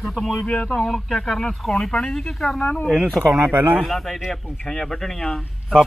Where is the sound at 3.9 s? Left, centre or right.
Centre.